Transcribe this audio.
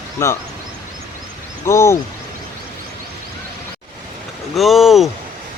Na. Go. Go.